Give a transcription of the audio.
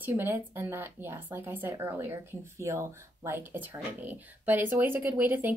2 minutes, and that, yes, like I said earlier, can feel like eternity. But it's always a good way to think.